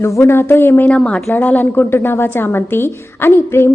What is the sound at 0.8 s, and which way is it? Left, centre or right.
Speech, centre.